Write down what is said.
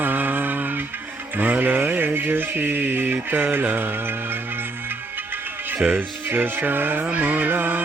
মলয়জ শীতলা শস্য শ্যামলা।